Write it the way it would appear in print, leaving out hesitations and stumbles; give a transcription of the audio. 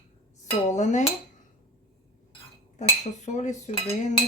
Солений. Так що солі сюди не